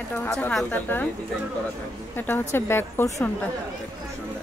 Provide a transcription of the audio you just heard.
এটা হচ্ছে হাতাটা, ডিজাইন করা থাকবে। এটা হচ্ছে ব্যাক পোর্শনটা।